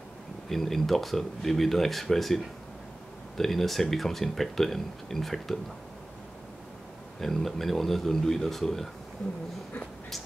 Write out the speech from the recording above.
In dogs, if we don't express it, the inner sac becomes impacted and infected. And many owners don't do it also. Yeah.